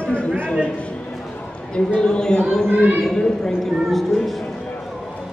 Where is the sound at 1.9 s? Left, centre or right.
Centre.